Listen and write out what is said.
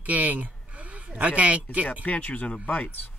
King. Okay. It's got pinchers and it bites.